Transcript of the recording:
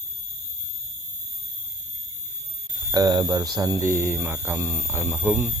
Barusan di makam almarhum.